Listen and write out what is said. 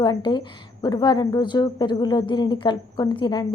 అంటే గురువారం రోజు పెరుగులో దీనిని కలుపుకొని తినండి.